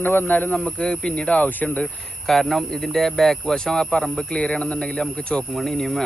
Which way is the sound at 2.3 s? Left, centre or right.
Centre.